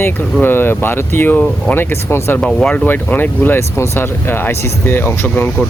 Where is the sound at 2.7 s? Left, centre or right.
Left.